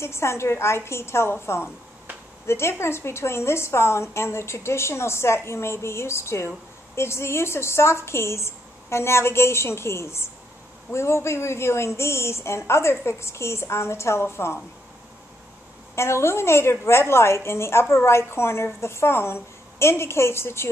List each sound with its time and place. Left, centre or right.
0.0 s a woman's voice: left
15.9 s a woman's voice: left